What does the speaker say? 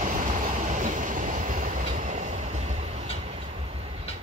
(no speech)